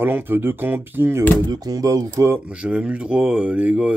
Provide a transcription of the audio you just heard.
Lampe de camping, de combat ou quoi. J'ai même eu droit, les gars,